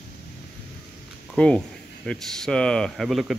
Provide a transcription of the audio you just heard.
Cool. Let's have a look at